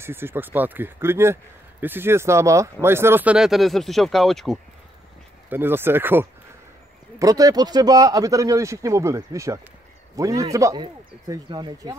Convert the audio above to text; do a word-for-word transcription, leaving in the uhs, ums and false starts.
Jestli chceš pak zpátky. Klidně, jestli jsi je s náma, mají neroste ne, ten jsem slyšel v káočku. Ten je zase jako... Proto je potřeba, aby tady měli všichni mobily, víš jak. Oni mě třeba... Chceš na.